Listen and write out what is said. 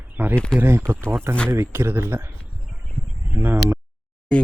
நிறைய பேர் இப்போ தோட்டங்களே வைக்கிறதில்ல. ஏன்னா.